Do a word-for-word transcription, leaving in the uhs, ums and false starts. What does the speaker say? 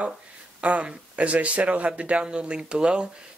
Um, as I said, I'll have the download link below.